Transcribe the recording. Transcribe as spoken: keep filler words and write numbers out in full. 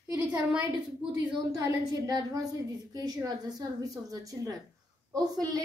He determined to put his own talents and advanced education at the service of the children. Often.